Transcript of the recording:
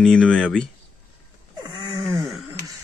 नींद में अभी।